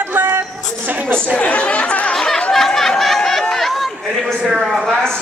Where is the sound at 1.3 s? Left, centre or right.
Left.